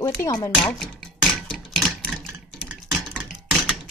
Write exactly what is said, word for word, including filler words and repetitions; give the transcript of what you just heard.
With the almond milk.